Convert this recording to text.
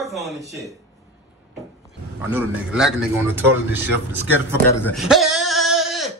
On and shit. I knew the nigga, like a nigga on the toilet and shit, scare the fuck out of his ass. Hey!